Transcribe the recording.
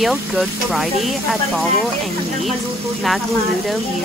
Good Friday at Bawal ang Meat, magluluto.